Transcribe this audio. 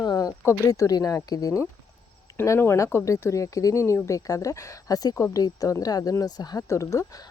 ಕೊಬ್ಬರಿ ತುರಿನ ಹಾಕಿದ್ದೀನಿ. ನಾನು ಒಣ ಕೊಬ್ಬರಿ ತುರಿ ಹಾಕಿದ್ದೀನಿ. ನೀವು ಬೇಕಾದರೆ ಹಸಿ ಕೊಬ್ಬರಿ ಇತ್ತು ಅಂದರೆ ಅದನ್ನು ಸಹ ತುರಿದು.